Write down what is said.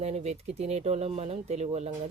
అని వెతికి తినేటోళ్ళం మనం తెలుగు వాళ్ళం కదా.